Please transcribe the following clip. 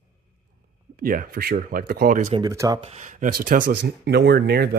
Yeah, for sure. Like the quality is going to be the top. So Tesla's nowhere near that.